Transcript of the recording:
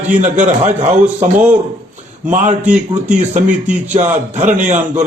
नगर हज house समोर मराठी कृती समितीच्या धरणे आंदोलन.